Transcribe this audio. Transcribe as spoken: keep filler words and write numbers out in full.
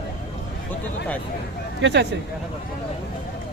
কে চাইছে?